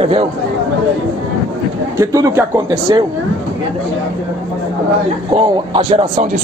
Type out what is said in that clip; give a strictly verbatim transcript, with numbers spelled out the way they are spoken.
Escreveu que tudo o que aconteceu com a geração de